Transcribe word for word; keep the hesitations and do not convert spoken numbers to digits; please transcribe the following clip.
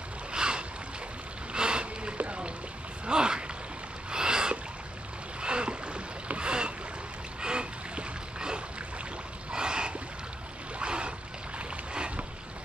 Fuck.